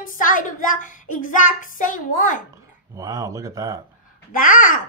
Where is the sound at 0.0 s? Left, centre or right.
Left.